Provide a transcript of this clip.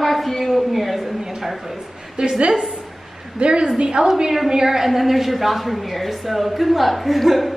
Are a few mirrors in the entire place. There's this, there is the elevator mirror, and then there's your bathroom mirror, so good luck.